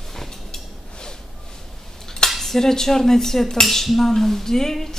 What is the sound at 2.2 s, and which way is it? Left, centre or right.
Cutlery, centre.